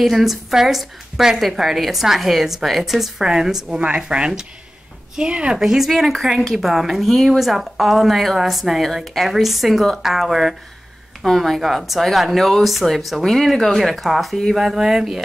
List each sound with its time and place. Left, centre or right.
0.0 s a woman's voice: centre
5.6 s a woman's voice: centre